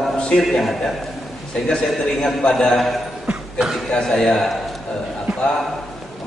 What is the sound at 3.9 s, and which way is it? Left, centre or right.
Speech, centre.